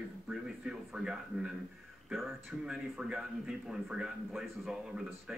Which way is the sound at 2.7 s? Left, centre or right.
Centre.